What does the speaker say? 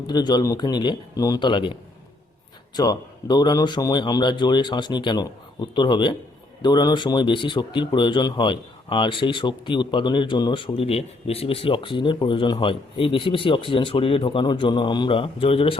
সমুদ্রের জল মুখে নিলে নোনতা লাগে। চ, দৌড়ানোর সময় আমরা জোরে শ্বাস নিই কেন? উত্তর হবে, দৌড়ানোর সময় বেশি শক্তির প্রয়োজন হয়, আর সেই শক্তি উৎপাদনের জন্য শরীরে বেশি বেশি অক্সিজেনের প্রয়োজন হয়। এই বেশি বেশি অক্সিজেন শরীরে ঢোকানোর জন্য আমরা জোরে জোরে।